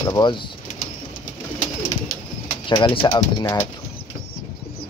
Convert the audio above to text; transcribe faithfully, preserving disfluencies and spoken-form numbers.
ولا باظ، شغال يسقف بجناحاته.